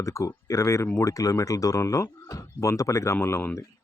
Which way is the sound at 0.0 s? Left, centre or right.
Left.